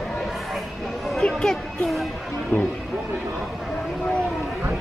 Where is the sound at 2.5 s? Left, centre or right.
Left.